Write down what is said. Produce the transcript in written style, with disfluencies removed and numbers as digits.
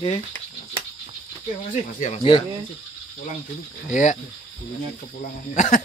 Oke, makasih. Makasih ya, Mas. Nggih. Pulang dulu. Iya. Dulunya kepulangannya.